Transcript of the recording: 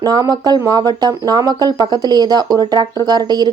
நாமக்கல் மாவட்டம் நாமக்கல் பக்கத்திலேயே தான் ஒரு டிராக்டர் கார்ட்ட.